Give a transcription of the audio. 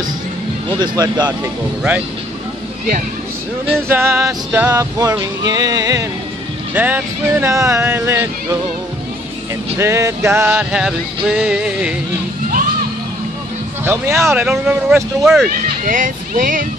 We'll just let God take over, right? Yeah. As soon as I stop worrying, that's when I let go and let God have His way. Help me out. I don't remember the rest of the words. That's when.